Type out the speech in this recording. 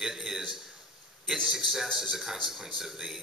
Its success is a consequence of the